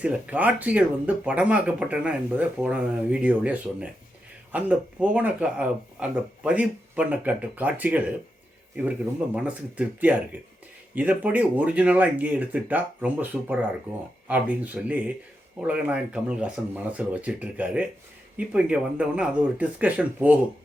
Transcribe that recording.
சில காட்சிகள் வந்து படமாக்கப்பட்டன என்பதை போன வீடியோவிலே சொன்னேன். அந்த பதிவு பண்ண காட்சிகள் இவருக்கு ரொம்ப மனசுக்கு திருப்தியாக இருக்குது. இதைப்படி ஒரிஜினலாக இங்கேயே எடுத்துட்டால் ரொம்ப சூப்பராக இருக்கும் அப்படின்னு சொல்லி உலகநாயகன் கமல்ஹாசன் மனசில் வச்சிட்ருக்காரு. இப்போ இங்கே வந்தவொன்னே அது ஒரு டிஸ்கஷன் போகும்.